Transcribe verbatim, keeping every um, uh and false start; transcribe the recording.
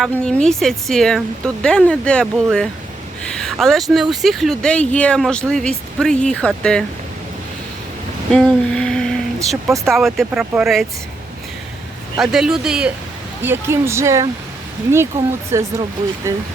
Травні місяці тут де-не-де були. Але ж не у всіх людей є можливість приїхати, м, щоб поставити прапорець. А де люди, яким вже нікому це зробити.